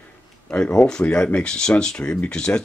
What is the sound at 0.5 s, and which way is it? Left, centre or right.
Speech, left.